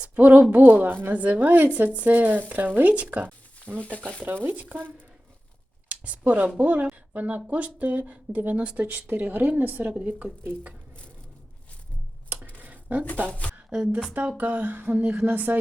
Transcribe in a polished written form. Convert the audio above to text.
Споробола називається це травичка. Ну, така травичка. Споробола. Вона коштує 94 гривни 42 копійки. Ну так. Доставка у них на сайті.